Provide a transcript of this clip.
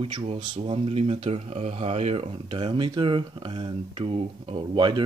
Which was 1 millimeter higher on diameter and 2 or wider.